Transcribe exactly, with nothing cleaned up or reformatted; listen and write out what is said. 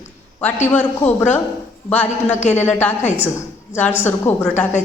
वाटीभर खोबरं बारीक न केलेलं टाकायचं, जाडसर खोबरं टाकायचं.